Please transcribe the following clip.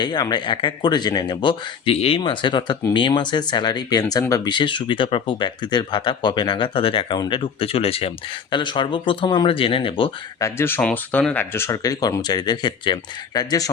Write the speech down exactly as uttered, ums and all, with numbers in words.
আমরা এক এক করে জেনে নেব যে এই মাসের, অর্থাৎ মে মাসের স্যালারি, পেনশন বা বিশেষ সুবিধাপ্রাপক ব্যক্তিদের ভাতা কবে নাগাদ তাদের অ্যাকাউন্টে ঢুকতে চলেছে। তাহলে সর্বপ্রথম আমরা জেনে নেব রাজ্যের সমস্ত ধরনের রাজ্য সরকারি কর্মচারীদের ক্ষেত্রে। রাজ্যের।